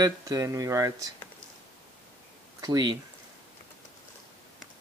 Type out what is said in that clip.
Then we write clean.